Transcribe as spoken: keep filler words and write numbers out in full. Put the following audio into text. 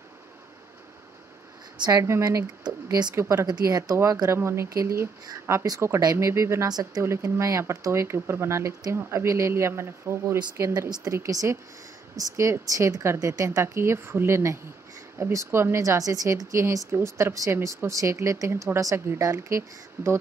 Side में मैंने gas के ऊपर रख दिया है तवा गर्म होने के लिए। आप इसको कढ़ाई में भी बना सकते हो, लेकिन मैं यहाँ पर तवे के ऊपर बना लेती हूँ। अब ये ले लिया मैंने फोग और इसके अंदर इस तरीके से इसके छेद कर देते हैं ताकि ये फूले नहीं। अब इसको हमने जहाँ से छेद किए हैं इसके उस तरफ से हम इसको सेक लेते हैं थोड़ा सा घी डाल के। दो।